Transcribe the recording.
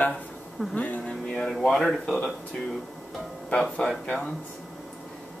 And then we added water to fill it up to about 5 gallons.